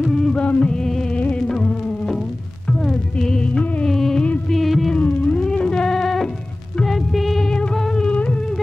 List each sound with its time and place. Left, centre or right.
0.0 s music: centre
0.3 s music: left
1.1 s music: left
1.5 s music: centre
3.9 s music: centre
4.9 s theremin: left
5.4 s a sound: centre
6.8 s music: centre
7.4 s music: centre
8.1 s music: left